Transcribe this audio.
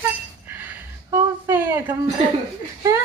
Oh, ya gembrot.